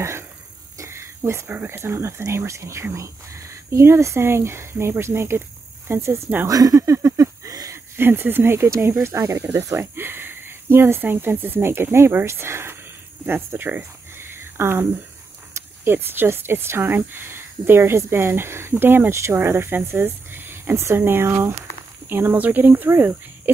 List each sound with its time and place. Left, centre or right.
0.7 s a sound: right
1.7 s speech: right
6.4 s speech: right
6.8 s a sound: right
7.9 s speech: right
9.5 s speech: right
9.9 s speech: right
13.6 s a sound: right
15.5 s speech: right